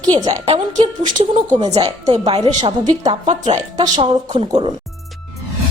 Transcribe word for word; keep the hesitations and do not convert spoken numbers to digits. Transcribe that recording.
শুকিয়ে যায়, এমনকি এর পুষ্টিগুণও কমে যায়। তাই বাইরের স্বাভাবিক তাপমাত্রায় তা সংরক্ষণ করুন।